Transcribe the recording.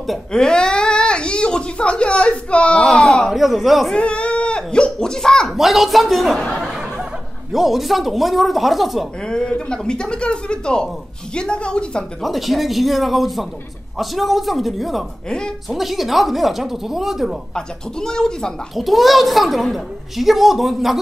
って。いいおじさんじゃないですか。ありがとうございます。よ、おじさん。お前がおじさんって言うなよ。おじさんってお前に言われると腹立つわ。でもなんか見た目からすると、ヒゲ長おじさんってどうなんでヒゲ長おじさんってお前さ、足長おじさんみたいに言うなお前。そんなヒゲ長くねえわ、ちゃんと整えてるわ。あ、じゃあ整えおじさんだ。整えおじさんってなんだよ。ヒゲもうなく